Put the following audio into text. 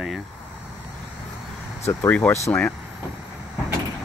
It's a 3-horse slant.